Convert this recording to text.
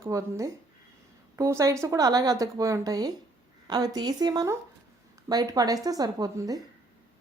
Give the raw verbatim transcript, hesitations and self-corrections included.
పోతుంది. Two sides కూడా అలాగే అతుక్కుపోయి ఉంటాయి. అవి తీసి మనం బయట పడేస్తే సరిపోతుంది.